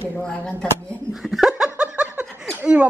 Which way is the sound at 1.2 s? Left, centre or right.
Centre.